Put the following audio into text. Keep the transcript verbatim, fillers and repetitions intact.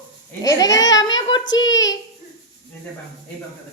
এই দেখে আমিও করছি। এই যে ব্যায়াম, এই ব্যায়ামটা।